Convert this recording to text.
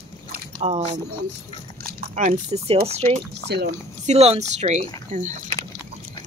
On Cecile Street? Silon. Silon Street.